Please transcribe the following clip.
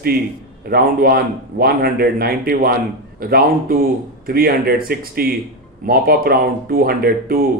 Round 1 191, round 2 360, mop up round 202.